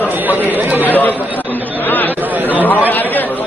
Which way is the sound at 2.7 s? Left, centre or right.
Left.